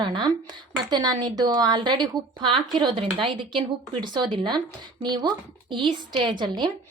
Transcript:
ಮತ್ತು ನಾನಿದು ಆಲ್ರೆಡಿ ಉಪ್ಪು ಹಾಕಿರೋದ್ರಿಂದ ಇದಕ್ಕೇನು ಉಪ್ಪು ಹಿಡ್ಸೋದಿಲ್ಲ. ನೀವು ಈ ಸ್ಟೇಜಲ್ಲಿ.